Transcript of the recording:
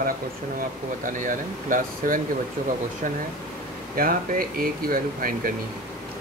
हमारा क्वेश्चन हम आपको बताने जा रहे हैं, क्लास 7 के बच्चों का क्वेश्चन है। यहाँ पे ए की वैल्यू फाइंड करनी है।